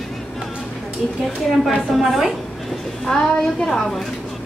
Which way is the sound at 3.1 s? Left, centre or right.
Centre.